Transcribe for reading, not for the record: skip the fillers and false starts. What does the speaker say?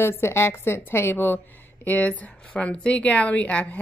The accent table is from Z Gallerie. I've